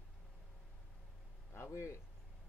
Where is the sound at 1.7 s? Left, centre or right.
Left.